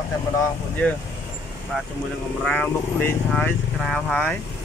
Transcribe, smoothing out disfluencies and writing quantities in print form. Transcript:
តែម្ដងពួកយើងបាទជាមួយនឹងកម្រាលមុខលេងហើយស្ក្រាលហើយ។